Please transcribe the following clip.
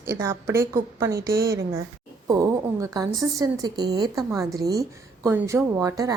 இதை அப்படியே குக் பண்ணிகிட்டே இருங்க. இப்போது உங்கள் கன்சிஸ்டன்சிக்கு ஏற்ற மாதிரி கொஞ்சம் வாட்டர்.